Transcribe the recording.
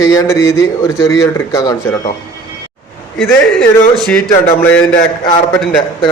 ചെയ്യേണ്ട രീതി ഒരു ചെറിയൊരു ട്രിക്കാണ് കാണിച്ചു തരാം കേട്ടോ. ഇത് ഒരു ഷീറ്റാണ് നമ്മൾ ഇതിന്റെ കാർപ്പറ്റിന്റെ.